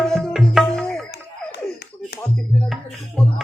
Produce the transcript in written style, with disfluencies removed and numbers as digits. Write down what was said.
உன்னை பார்த்து விட்டேன், அது எனக்கு போதும்.